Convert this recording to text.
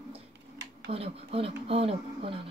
Oh no, oh no, oh no, oh no, no.